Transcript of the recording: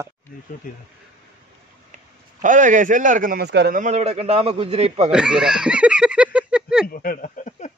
Hello guys, എല്ലാവർക്കും നമസ്കാരം. നമ്മളിവിടെ കണ്ട ആമ കുഞ്ചിനെ ഇപ്പൊ കാണിച്ചു തരാം.